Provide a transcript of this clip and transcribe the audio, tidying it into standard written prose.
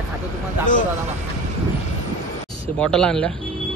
खातो, तुम्हाला दाखवतो आता. बॉटल आणल्या.